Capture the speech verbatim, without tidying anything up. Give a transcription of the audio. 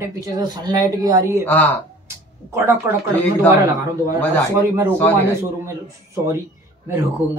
पीछे से सनलाइट की आ रही है, हाँ कड़क कड़क कड़क। मैं दोबारा लगा रहा हूँ, दोबारा। सॉरी मैं रोकूंगा नहीं, सॉरी मैं सॉरी मैं रोकूंगा।